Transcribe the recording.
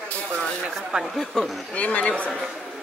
ऊपर वाले ने कहा पानी पियो, ये मैंने भी सुना।